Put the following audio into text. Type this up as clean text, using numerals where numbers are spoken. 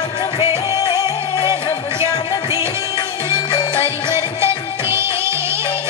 में हम ज्ञान दी। परिवर्तन के।